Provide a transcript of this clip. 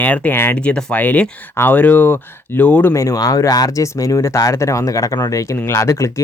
നേരത്തെ ആഡ് ചെയ്ത ഫയൽ ആ ഒരു ലോഡ് മെനു, ആ ഒരു RJS മെനുവിന്റെ താഴെ തന്നെ വന്ന് കിടക്കണോണ്ടായിരിക്കും. നിങ്ങൾ അത് ക്ലിക്ക്.